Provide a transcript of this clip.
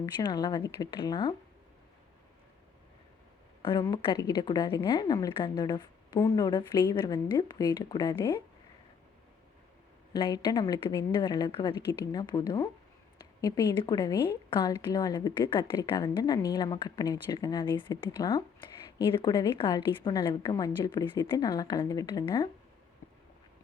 நிமிஷம் நல்லா வதக்கி விட்டுறலாம். ரொம்ப கருகிடக்கூடாதுங்க, நம்மளுக்கு அதோட பூண்டோட ஃப்ளேவர் வந்து போயிடக்கூடாது. லைட்டாக நம்மளுக்கு வெந்து வர அளவுக்கு வதக்கிட்டிங்கன்னா போதும். இப்போ இது கூடவே 1/4 கிலோ அளவுக்கு கத்திரிக்காய் வந்து நான் நீளமாக கட் பண்ணி வச்சுருக்கேங்க, அதையும் சேர்த்துக்கலாம். இது கூடவே 1/4 டீஸ்பூன் அளவுக்கு மஞ்சள் பொடி சேர்த்து நல்லா கலந்து விட்டுருங்க.